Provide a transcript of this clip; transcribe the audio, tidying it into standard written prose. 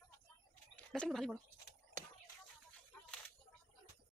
গাছটা কিন্তু ভালোই বড়।